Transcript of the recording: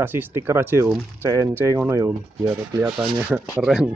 Kasih stiker aja ya Om, CNC ngono ya Om, biar kelihatannya keren.